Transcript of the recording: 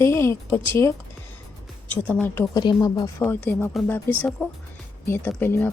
દઈએ એક પછી એક. જો તમારે ઢોકરિયામાં બાફવા હોય તો એમાં પણ બાફી શકો. મેં તપેલીમાં.